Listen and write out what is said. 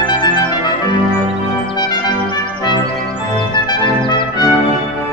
(no speech)